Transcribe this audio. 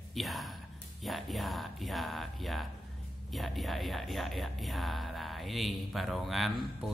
Ya, ya, ya, ya, ya, ya, ya, ya, ya, ya, ya. Nah, ini barongan.